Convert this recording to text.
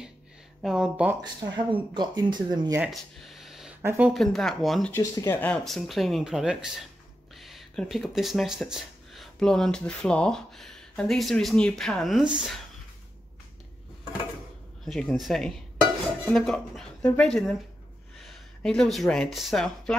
They're all boxed. I haven't got into them yet. I've opened that one just to get out some cleaning products. I'm going to pick up this mess that's blown onto the floor. And these are his new pans, as you can see. And they've got the red in them. He loves red, so black.